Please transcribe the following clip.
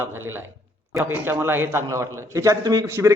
लाभ झालेला आहे. त्यापेक्षा मला हे चांगलं वाटलं. याच्या आधी तुम्ही शिबिर.